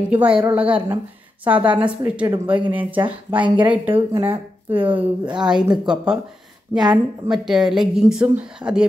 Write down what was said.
എനിക്ക് വയറുള്ള കാരണം സാധാരണ സ്പ്ലിറ്റ് ഇടുമ്പോൾ എങ്ങനെയാണെന്ന് വെച്ചാൽ ഭയങ്കരമായിട്ട് ഇങ്ങനെ ആയി നിൽക്കും. അപ്പോൾ ഞാൻ മറ്റേ ലെഗിങ്സും അധികം.